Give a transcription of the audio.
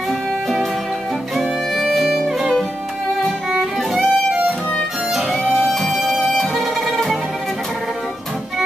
(no speech)